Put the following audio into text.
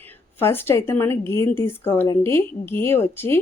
First అయితే మనం గీని తీసుకోవాలండి. గీ వచ్చి